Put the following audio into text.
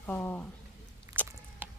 ก็